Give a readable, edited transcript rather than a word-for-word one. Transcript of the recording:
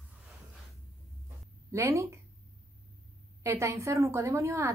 Lehenik eta infernuko demonioa.